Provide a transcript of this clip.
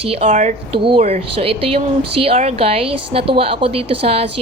CR tour. So ito yung CR, guys. Natuwa ako dito sa